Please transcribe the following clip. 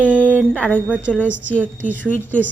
আরেকবার চলে এসেছি একটি সুইট।